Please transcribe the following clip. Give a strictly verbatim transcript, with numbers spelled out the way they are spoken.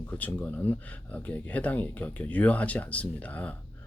그 증거는 어, 해당이 유효하지 않습니다.